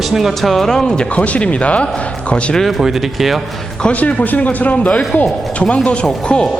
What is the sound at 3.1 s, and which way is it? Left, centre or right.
Speech, centre.